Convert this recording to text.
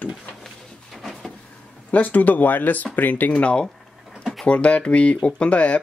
Let's do the wireless printing now. For that we open the app.